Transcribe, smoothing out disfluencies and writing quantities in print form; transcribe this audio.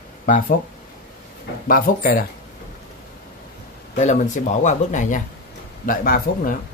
3 phút. 3 phút cài đặt. Đây là mình sẽ bỏ qua bước này nha. Đợi 3 phút nữa.